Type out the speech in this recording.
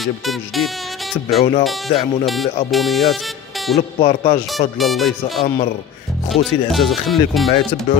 جاب لكم جديد. تبعونا، دعمونا بالابونيات وال partage فضلا ليس أمر. خوتي العزاز خليكم معايا، تبعوا.